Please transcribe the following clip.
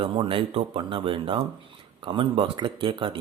நைட்டோ பண்ண வேண்டாம். கமெண்ட் பாக்ஸில் கேட்காதீங்க.